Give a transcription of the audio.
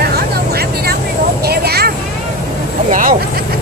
Hỏi tôi ngoại đi đâu đi ngược chiều vậy? Ông nào?